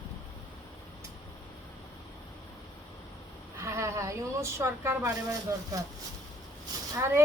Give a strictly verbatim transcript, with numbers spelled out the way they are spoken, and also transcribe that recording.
হ্যাঁ হ্যাঁ হ্যাঁ ইউনুস সরকার বারে বারে দরকার। আরে।